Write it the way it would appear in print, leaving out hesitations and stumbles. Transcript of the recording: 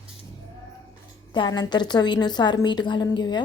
त्यानंतर चवीनुसार मीठ घालून घेऊया.